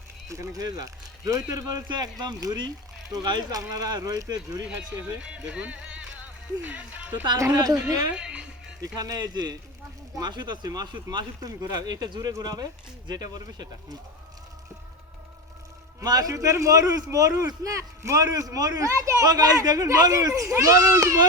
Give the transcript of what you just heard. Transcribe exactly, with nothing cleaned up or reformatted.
এখানে খেয়ে যা। রোহিতের পড়েছে একদম ঝুড়ি। তো গাইস, আপনারা রোহিতের ঝুড়ি খাচ্ছে এসে দেখুন। তো তারপরে আসবে এখানে এই যে মাসুদ আছে, মাসুদ, মাসুদ তুমি ঘোরাবে, এটা জুড়ে ঘোরাবে, যেটা পড়বে সেটা। হুম। মাসুদের মরুস মরুস মরুস মরুস। ও গাইস, দেখুন মরুস মরুস।